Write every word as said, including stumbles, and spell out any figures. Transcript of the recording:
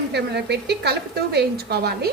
ఫ్లేమ్లో పెట్టి కలుపుతూ వేయించుకోవాలి.